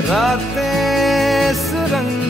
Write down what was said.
रातें सुरंग।